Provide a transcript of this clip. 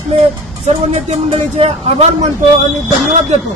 आपले सर्व नेते मंडळीचे आभार मानतो आणि धन्यवाद देतो.